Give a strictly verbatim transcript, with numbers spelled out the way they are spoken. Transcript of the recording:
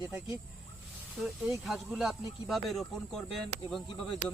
থাকি। তো এই ঘাসগুলো আপনি কিভাবে রোপণ করবেন এবং কিভাবে জমি